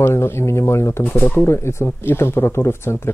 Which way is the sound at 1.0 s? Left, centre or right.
Left.